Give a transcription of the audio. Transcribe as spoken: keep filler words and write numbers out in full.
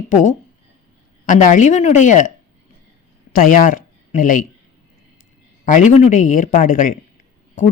இப்போ அந்த அழிவனுடைய தயார் நிலை, அழிவனுடைய ஏற்பாடுகள்.